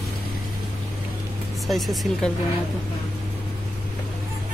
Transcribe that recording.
सही से सील कर देना है। तो।